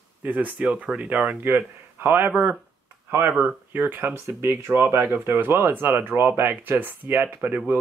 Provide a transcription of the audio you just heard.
This is still pretty darn good. However, here comes the big drawback of those. Well, it's not a drawback just yet, but it will